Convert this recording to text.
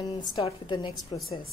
And start with the next process.